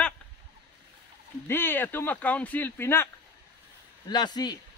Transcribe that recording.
De atum a-council pinak. Lasi.